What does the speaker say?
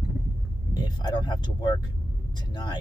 If I don't have to work tonight.